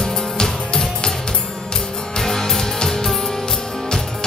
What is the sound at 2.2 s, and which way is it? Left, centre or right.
Music, centre.